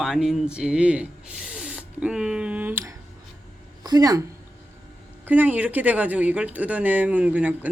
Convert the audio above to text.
아닌지 그냥 이렇게 돼가지고 이걸 뜯어내면 그냥.